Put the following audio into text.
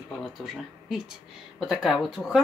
Тоже. Видите, вот такая вот уха.